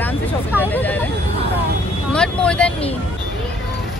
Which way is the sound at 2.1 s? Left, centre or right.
Centre.